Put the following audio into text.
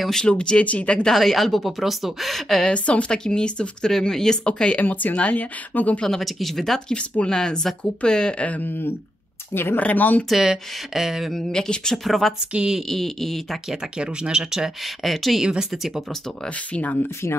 Ślub, dzieci i tak dalej, albo po prostu są w takim miejscu, w którym jest ok emocjonalnie, mogą planować jakieś wydatki wspólne, zakupy, nie wiem, remonty, jakieś przeprowadzki i takie różne rzeczy, czyli inwestycje po prostu w finanse.